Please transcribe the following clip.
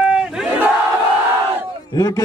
एक।